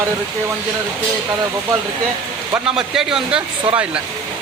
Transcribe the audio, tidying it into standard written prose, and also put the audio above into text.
இருக்குது, வஞ்சிரம் இருக்குது, கடை வவ்வால் இருக்குது. பட் நம்ம தேடி வந்த சொரா இல்லை.